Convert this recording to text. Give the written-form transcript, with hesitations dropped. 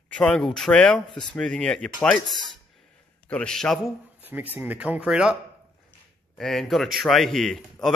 Triangle trowel for smoothing out your plates. Got a shovel for mixing the concrete up. And got a tray here. I've